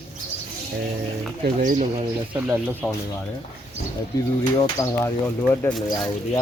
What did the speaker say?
ကယ်ဆယ်ရေးလုပ်ငန်းတွေလည်း ဆက်လက်လုပ်ဆောင်နေပါတယ်။ ပြည်သူတွေရော သံဃာတွေရော လိုအပ်တဲ့နေရာကို တရား